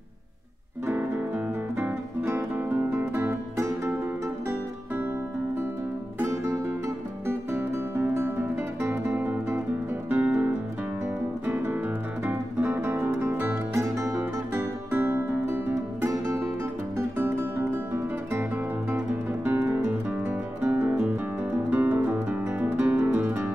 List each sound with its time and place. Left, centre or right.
0.8 s music: right
6.1 s music: right